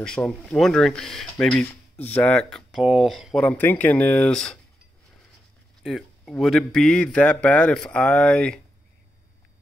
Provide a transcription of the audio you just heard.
So I'm wondering, maybe Zach, Paul, what I'm thinking is, would it be that bad if I